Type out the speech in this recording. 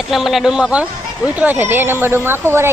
એક નંબરના ડૂમમાં પણ ઉતરો છે. 2 નંબર ડૂમ આખું ભરાઈ.